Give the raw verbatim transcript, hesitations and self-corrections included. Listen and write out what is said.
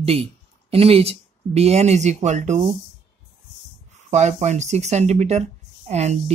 D, in which B N is equal to five point six centimeter and.